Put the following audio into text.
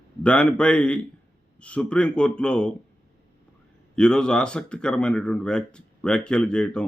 దానిపై సుప్రీంకోర్టులో ఈరోజు ఆసక్తికరమైనటువంటి వ్యాఖ్యలు చేయటం.